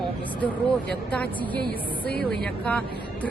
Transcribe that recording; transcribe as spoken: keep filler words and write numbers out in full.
Здоров'я та тієї сили, яка